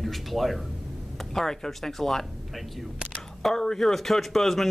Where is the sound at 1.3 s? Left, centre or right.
Centre.